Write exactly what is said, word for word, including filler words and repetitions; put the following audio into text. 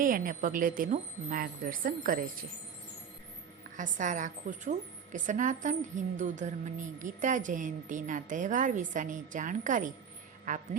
અને પગલે તેનું માર્ગદર્શન કરે છે. આશા રાખું છું કે સનાતન હિન્દુ ધર્મની ગીતા જયંતીના તહેવાર વિશેની જાણકારી આપને.